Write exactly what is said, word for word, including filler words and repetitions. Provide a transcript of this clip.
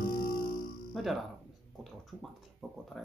መደራረብ ነው ቁጥሮቹ ማለት ነው። በቆጠራ።